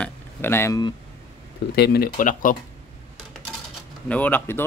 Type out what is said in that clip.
Cái này em thử thêm liệu có đọc không. Nếu có đọc thì tốt.